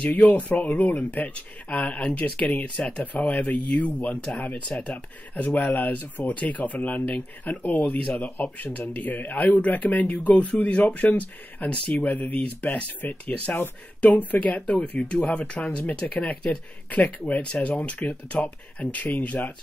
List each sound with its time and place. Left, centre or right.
0.0 s speech: left
16.9 s speech: left